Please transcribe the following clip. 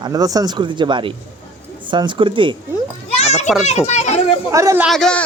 आणि आता संस्कृतीची बारी. संस्कृती, आता परत फुक. अरे, लागला.